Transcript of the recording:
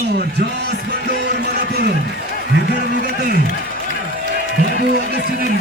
Jose Wandoor Malappuram. എതിർമുഖത്ത് Babu അഗസ്റ്റിനും.